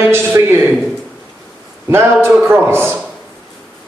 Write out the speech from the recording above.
For you, nailed to a cross.